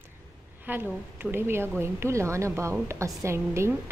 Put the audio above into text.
Hello, today we are going to learn about ascending